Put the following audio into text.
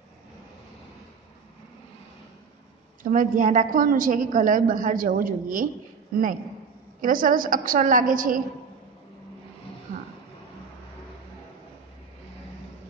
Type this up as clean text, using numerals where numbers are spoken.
તમારે ધ્યાન રાખવાનું છે કે કલર બહાર જવો જોઈએ નહીં. કેટલો સરસ અક્ષર લાગે છે. હા.